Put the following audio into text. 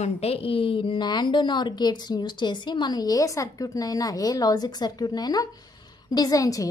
అంటే ఈ నాండ్ నార్ గేట్స్ని యూస్ చేసి మనం ఏ సర్క్యూట్నైనా, ఏ లాజిక్ సర్క్యూట్నైనా డిజైన్ చేయొచ్చు.